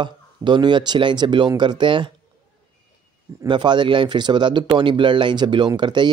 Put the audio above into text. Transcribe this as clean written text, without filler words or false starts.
दोनों ही अच्छी लाइन से बिलोंग करते हैं। मैं फादर की लाइन फिर से बता दूं, Tony blood line से बिलोंग करते हैं।